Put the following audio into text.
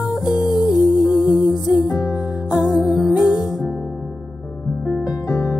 Easy on me.